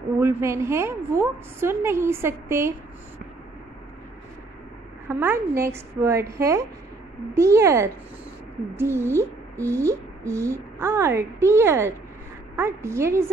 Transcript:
Old man है वो सुन नहीं सकते। हमारा नेक्स्ट वर्ड है deer. DEER, deer. A deer is